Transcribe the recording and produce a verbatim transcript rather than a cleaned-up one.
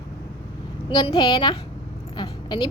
เงินแท้นะ อ่ะ อันนี้